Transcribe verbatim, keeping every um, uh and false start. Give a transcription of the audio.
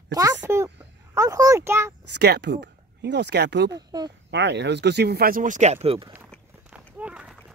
Cat poop. I'm calling cat. Scat poop. You can call scat poop. Mm-hmm. All right, let's go see if we can find some more scat poop. Yeah.